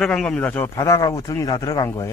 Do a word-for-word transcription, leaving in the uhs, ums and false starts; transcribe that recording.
들어간 겁니다. 저 바닥하고 등이 다 들어간 거예요.